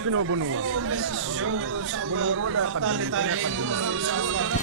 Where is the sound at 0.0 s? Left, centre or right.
Right.